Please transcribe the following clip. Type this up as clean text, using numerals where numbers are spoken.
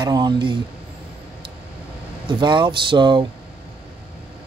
On the valve, so.